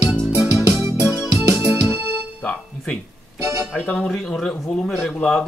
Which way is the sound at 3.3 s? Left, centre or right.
Right.